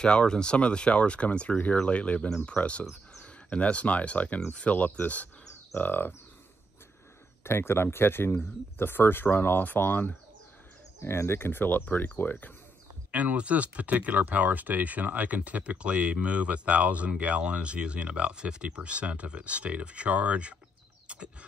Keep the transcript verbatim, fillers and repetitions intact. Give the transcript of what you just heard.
Showers, and some of the showers coming through here lately have been impressive, and that's nice. I can fill up this uh, tank that I'm catching the first runoff on, and it can fill up pretty quick. And with this particular power station, I can typically move a thousand gallons using about fifty percent of its state of charge.